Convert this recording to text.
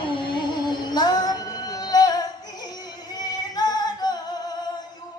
إن الذين لا